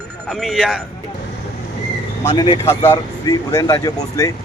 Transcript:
आम्ही या माननीय खासदार श्री उदयनराजे भोसले.